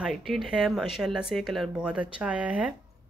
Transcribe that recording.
Heighted है माशाल्लाह से, कलर बहुत अच्छा आया है।